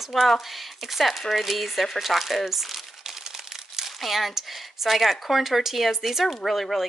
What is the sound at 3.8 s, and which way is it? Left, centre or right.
Speech, centre.